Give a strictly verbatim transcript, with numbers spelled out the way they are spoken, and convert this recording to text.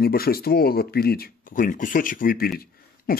Небольшой ствол отпилить, какой-нибудь кусочек выпилить. Ну,